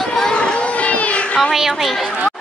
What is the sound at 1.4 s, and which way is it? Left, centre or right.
Speech, centre.